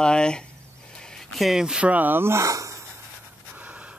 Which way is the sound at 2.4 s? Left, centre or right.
Right.